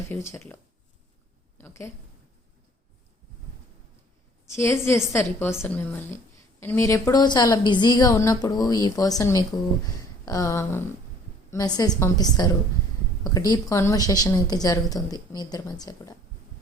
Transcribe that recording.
ఫ్యూచర్లో. Okay, chase చేస్తారు ఈ పర్సన్ మిమ్మల్ని. అండ్ మీరు ఎప్పుడో చాలా బిజీగా ఉన్నప్పుడు ఈ పర్సన్ మీకు మెసేజ్ పంపిస్తారు. ఒక డీప్ కాన్వర్సేషన్ అయితే జరుగుతుంది మీ ఇద్దరి మధ్య కూడా.